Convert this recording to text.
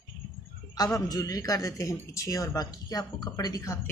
अब हम ज्वेलरी कर देते हैं पीछे और बाकी के आपको कपड़े दिखाते।